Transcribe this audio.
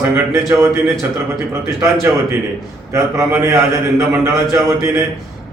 संघटनेच्या वतीने, छत्रपती प्रतिष्ठानच्या वतीने, त्याचप्रमाणे आझाद हिंद मंडळाच्या वतीने.